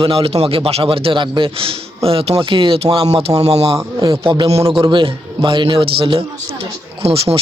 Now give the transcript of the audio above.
না হলে তোমাকে বাসা বাড়িতে রাখবে। তোমার কি তোমার আম্মা তোমার মামা প্রবলেম মনে করবে বাইরে নিয়ে যেতে চাইলে? কোনো সমস্যা?